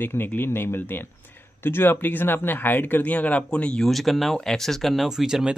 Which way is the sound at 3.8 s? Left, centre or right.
Centre.